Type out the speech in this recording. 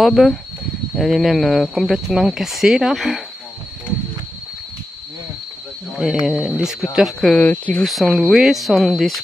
Elle est même complètement cassée là. Et les scooters qui vous sont loués sont des